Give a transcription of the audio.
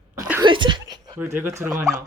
왜 자기? 왜 내가 들어가냐?